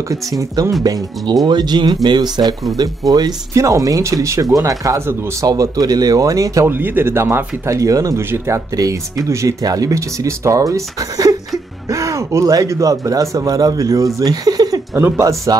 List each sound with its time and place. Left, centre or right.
0.1 s speech: right
3.5 s speech: right
5.5 s speech: right
6.7 s speech: right
7.7 s speech: right
8.2 s speech: right
15.0 s speech: right